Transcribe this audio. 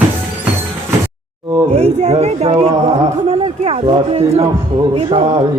এই জায়গায় দাঁড়িয়ে গ্রন্থমেলার কি আদৌ প্রয়োজন এবং